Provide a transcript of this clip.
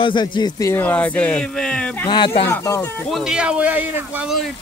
Ese chiste, va a creer. Sí, ve, nada tan tóxico. Un día voy a ir a Ecuador y